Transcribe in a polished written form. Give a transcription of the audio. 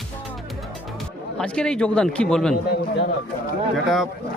আজকের এই যোগদান কি বলবেন? যেটা